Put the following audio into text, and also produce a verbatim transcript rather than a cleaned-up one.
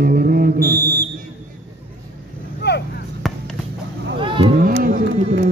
Olahraga. Berhasil Mitra.